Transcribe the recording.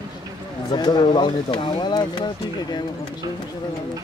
धबधबे जाऊन येतो. गावाला असलं ठीक आहे, काय फंक्शन.